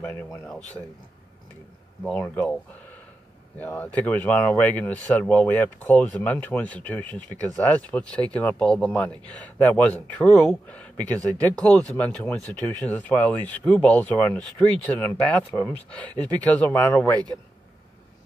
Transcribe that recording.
Anyone else long ago. You know, I think it was Ronald Reagan that said, well, we have to close the mental institutions because that's what's taking up all the money. That wasn't true, because they did close the mental institutions. That's why all these screwballs are on the streets and in bathrooms, is because of Ronald Reagan.